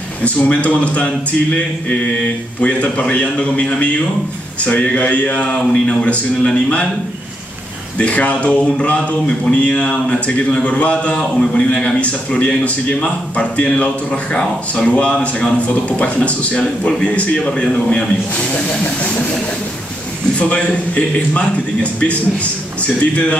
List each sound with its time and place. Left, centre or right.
0.2 s a man's voice: left
2.6 s a man's voice: left
8.0 s a man's voice: left
20.3 s a man's voice: left